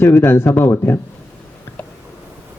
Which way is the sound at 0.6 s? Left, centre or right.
Left.